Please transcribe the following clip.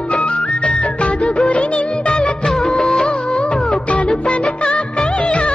పదుగురి నిందలతో పలుపన కాకయ్యా.